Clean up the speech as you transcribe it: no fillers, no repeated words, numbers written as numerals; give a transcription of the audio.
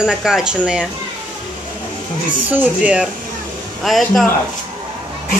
Накачанные. Супер. А это...